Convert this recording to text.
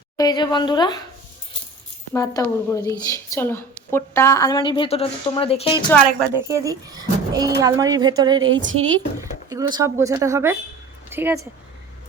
এই যে বন্ধুরা, ভাতটা উবুর করে দিয়েছি। চলো, ওপরটা আলমারির ভেতরটা তো তোমরা দেখেইছো, আর একবার দেখিয়ে দিই। এই আলমারির ভেতরের এই ছিঁড়ি, এগুলো সব গোছাতে হবে, ঠিক আছে?